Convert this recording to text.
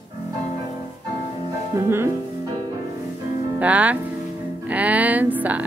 Back and side.